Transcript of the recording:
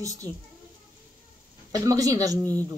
Вести. Я до магазина даже не иду.